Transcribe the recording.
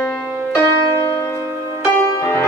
(no speech)